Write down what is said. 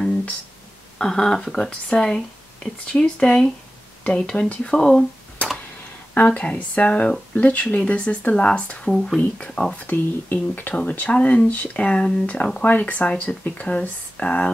And I forgot to say, it's Tuesday, day 24. Okay, so literally this is the last full week of the Inktober challenge, and I'm quite excited because